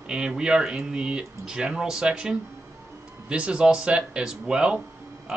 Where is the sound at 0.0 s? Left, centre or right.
Centre.